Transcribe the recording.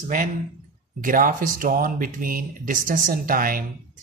When graph is drawn between distance and time,